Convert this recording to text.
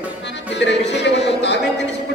ಇದರ ವಿಷಯವನ್ನು ತಾವೇ ತಿಳಿಸಿಕೊಡಿ.